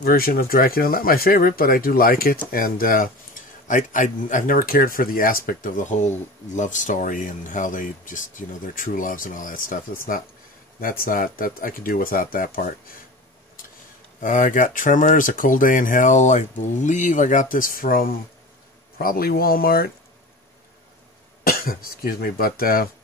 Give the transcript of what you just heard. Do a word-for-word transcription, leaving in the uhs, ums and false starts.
version of Dracula. Not my favorite, but I do like it. And uh, I, I, I've never cared for the aspect of the whole love story and how they just, you know, their true loves and all that stuff. That's not, that's not, that I could do without that part. Uh, I got Tremors, A Cold Day in Hell. I believe I got this from probably Walmart. Excuse me, but uh,